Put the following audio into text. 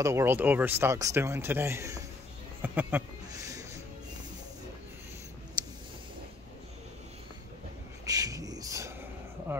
The world overstock's doing today. Jeez. All